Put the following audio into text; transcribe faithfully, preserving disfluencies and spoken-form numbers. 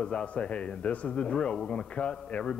is I'll say, hey, and this is the drill. We're gonna cut. Everybody.